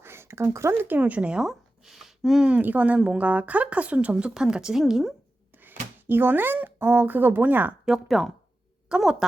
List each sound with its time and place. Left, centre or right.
0.0 s a sound: right
0.7 s speech: right
1.4 s a sound: centre
2.6 s a woman's voice: right; by 5.1 s centre
5.5 s speech: right
7.9 s a woman's voice: centre